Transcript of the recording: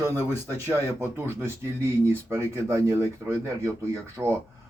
Не вистачає потужності ліній з перекидання електроенергії, то якщо